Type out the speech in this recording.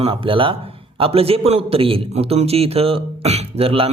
आपल्याला आपलं जे पण उत्तर येईल, मग तुमची इथं जर लांबी.